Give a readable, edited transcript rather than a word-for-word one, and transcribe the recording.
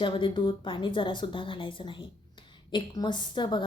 त्यामध्ये दूध पाणी जरासुद्धा घालायचं नाही. एक मस्त बघा.